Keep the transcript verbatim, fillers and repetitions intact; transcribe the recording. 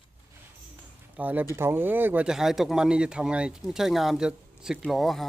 ตายแล้วพี่ทองเอ้ยกว่าจะหายตกมันนี่จะทำไง ไม่ใช่งามจะสึกหรอหา